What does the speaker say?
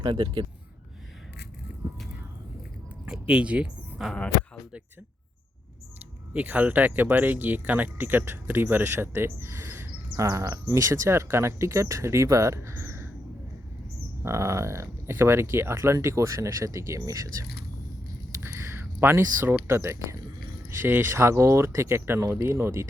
আপনাদেরকে এই যে খাল দেখছেন, এই খালটা একেবারে গিয়ে কানেকটিকাট রিভারের সাথে মিশেছে। আর কানেকটিকাট রিভার একেবারে গিয়ে আটলান্টিক ওশানের সাথে গিয়ে মিশেছে। পানির স্রোতটা দেখেন, সে সাগর থেকে একটা নদী, নদী।